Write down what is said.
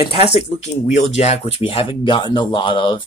Fantastic looking Wheeljack, which we haven't gotten a lot of.